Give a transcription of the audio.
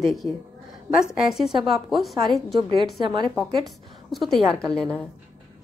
देखिए, बस ऐसे सब आपको सारे जो ब्रेड से हमारे पॉकेट्स उसको तैयार कर लेना है।